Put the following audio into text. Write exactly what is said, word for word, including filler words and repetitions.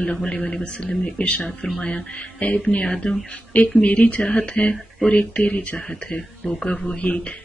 अलैहि वसल्लम ने इरशाद फरमाया, ऐ इब्ने आदम, एक मेरी चाहत है और एक तेरी चाहत है, होगा वही।